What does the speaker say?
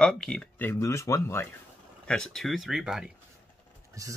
Upkeep, they lose 1 life. Has a 2/3 body. This is